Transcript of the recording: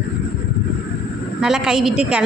நல்லா கைவிட்டு.